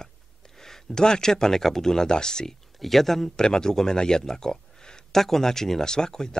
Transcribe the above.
Dva čepa neka budu na dasci, jedan prema drugome na jednako. Tako načini na svakoj.